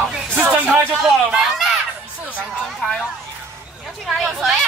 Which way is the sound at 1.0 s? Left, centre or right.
Centre.